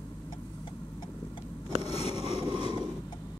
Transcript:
(no speech)